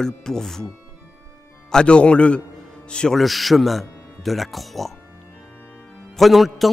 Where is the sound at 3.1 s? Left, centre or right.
Centre.